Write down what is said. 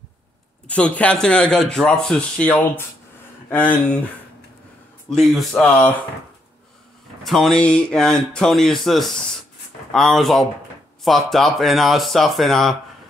So Captain America drops his shield and leaves Tony, and Tony's this arms all fucked up and stuff, and